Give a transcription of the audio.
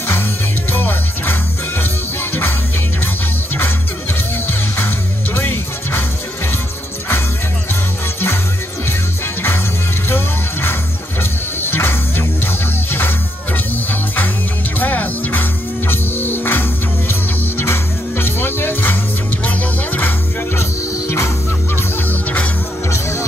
4, 3, 2, pass. You want this? You want one more? You got enough.